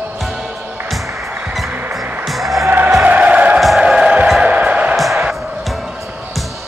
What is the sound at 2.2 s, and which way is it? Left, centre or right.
Music, centre.